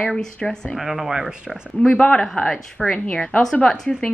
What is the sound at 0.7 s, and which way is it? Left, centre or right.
Cough, centre.